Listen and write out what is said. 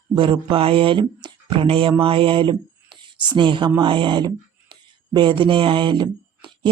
വെറുപ്പായാലും പ്രണയമായാലും സ്നേഹമായാലും വേദനയായാലും.